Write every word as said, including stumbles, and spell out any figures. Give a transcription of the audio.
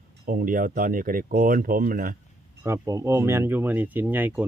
องค์เดียวตอนนี้ก็ได้โกนผมนะ ครับผมโอ้แมนอยู่มื้อนี้ศีลใหญ่โกน